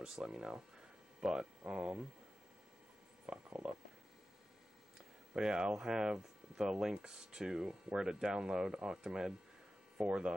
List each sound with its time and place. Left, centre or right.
0.0 s speech: centre
1.7 s hum: centre
3.3 s a sound: right
5.3 s hum: centre